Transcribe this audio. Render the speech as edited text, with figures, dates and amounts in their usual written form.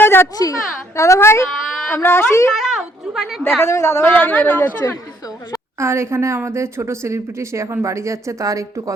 যাচ্ছি দাদা ভাই, আমরা আসি, দেখা যাবে দাদা ভাই আগে বেরোয় যাচ্ছে। আর এখানে আমাদের ছোট সেলিব্রিটি, সে এখন বাড়ি যাচ্ছে, তার একটু।